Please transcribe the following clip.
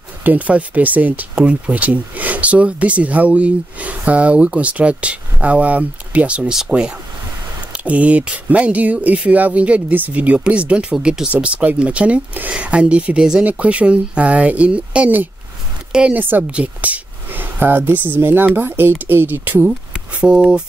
25% crude protein. So this is how we construct our Pearson square. Mind you, if you have enjoyed this video, please don't forget to subscribe my channel. And if there's any question in any subject, this is my number 882 4.